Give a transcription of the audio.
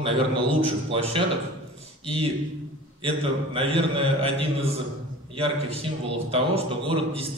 Наверное, лучших площадок. И это, наверное, один из ярких символов того, что город действительно